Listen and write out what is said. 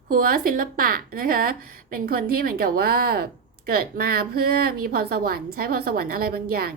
หัวศิลปะนะคะ เป็นคนที่เหมือนกับว่าเกิดมาเพื่อมีพรสวรรค์ใช้พรสวรรค์อะไรบางอย่าง